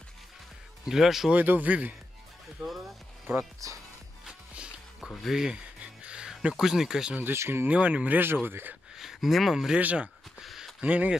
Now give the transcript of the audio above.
Гледаш овој дел, види. Добро, да. Брат. Ко види. Не кузни кај сме, дечки, нема ни мрежа овдека. Нема мрежа. Не, не.